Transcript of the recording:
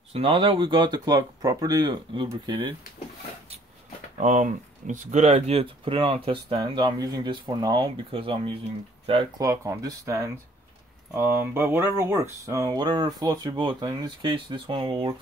So now that we got the clock properly lubricated, it's a good idea to put it on a test stand. I'm using this for now because I'm using that clock on this stand. But whatever works, whatever floats your boat. In this case, this one will work.